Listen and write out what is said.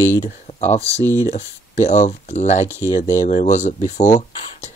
I've seen a bit of lag here and there where it wasn't before.